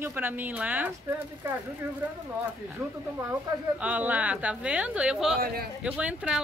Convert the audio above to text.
Para mim lá. Castanha de caju de Rio Grande do Norte, junto do maior cajueiro do mundo. Olha lá, tá vendo? Eu vou entrar.